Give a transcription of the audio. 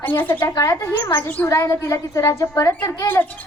आणि असं त्या काळातही माझ्या शिवरायानं तिला तिचं राज्य परत तर केलंच.